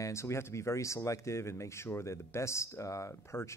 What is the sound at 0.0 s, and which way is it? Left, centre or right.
Speech, left.